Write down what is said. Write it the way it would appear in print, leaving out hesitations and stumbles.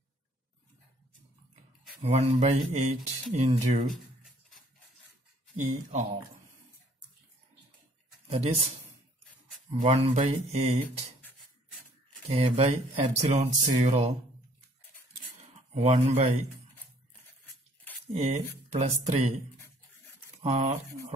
1 by 8 into ER, that is 1 by 8 K by epsilon 0 1 by A plus 3 R.